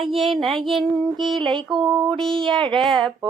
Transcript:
என என் கிளை கூடியழ.